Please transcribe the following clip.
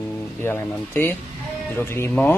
Di dalam nanti jeruk limau.